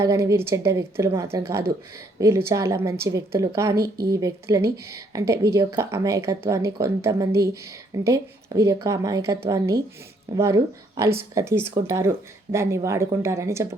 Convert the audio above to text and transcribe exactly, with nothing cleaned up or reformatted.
అలాగని వీరు చెడ్డ వ్యక్తులు మాత్రం కాదు, వీళ్ళు చాలా మంచి వ్యక్తులు. కానీ ఈ వ్యక్తులని అంటే వీరి యొక్క అమాయకత్వాన్ని కొంతమంది అంటే వీరి యొక్క అమాయకత్వాన్ని వారు అలుసుగా తీసుకుంటారు, దాన్ని వాడుకుంటారని చెప్పు.